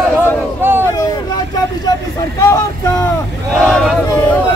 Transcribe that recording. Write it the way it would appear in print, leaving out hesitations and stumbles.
राज्य बीजेपी सरकारचा.